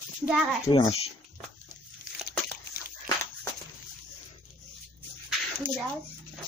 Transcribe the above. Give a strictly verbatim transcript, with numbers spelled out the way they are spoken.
Daar ergens. Zo jongens. Eruit.